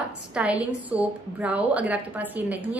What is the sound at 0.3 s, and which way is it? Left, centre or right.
A woman's voice, centre.